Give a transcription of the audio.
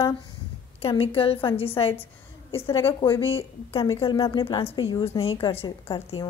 Chemical fungicides इस तरह का कोई भी केमिकल मैं अपने प्लांट्स पे यूज़ नहीं करती हूँ।